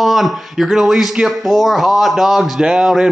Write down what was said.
You're going to at least get 4 hot dogs down in